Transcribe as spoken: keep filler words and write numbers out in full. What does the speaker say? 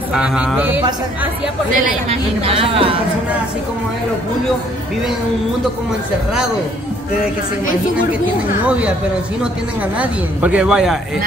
Ajá. Lo que pasa, hacía porque se la imaginaba. Lo que pasa es que las personas así como él o Julio viven en un mundo como encerrado, desde que se imaginan que tienen novia, pero en sí no tienen a nadie. Porque vaya, eh,